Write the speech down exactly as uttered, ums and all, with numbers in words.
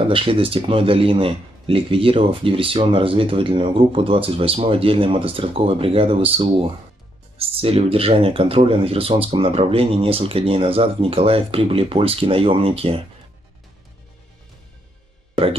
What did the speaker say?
Дошли до Степной долины, ликвидировав диверсионно-разведывательную группу двадцать восьмой отдельной мотострелковой бригады ВСУ. С целью удержания контроля на Херсонском направлении несколько дней назад в Николаев прибыли польские наемники.